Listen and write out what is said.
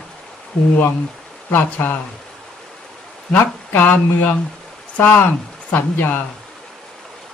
ห่วงประชา นักการเมืองสร้างสัญญา